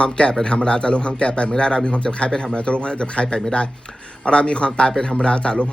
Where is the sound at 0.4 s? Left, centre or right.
Left.